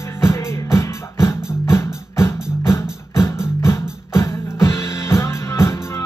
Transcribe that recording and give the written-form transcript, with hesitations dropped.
(no speech)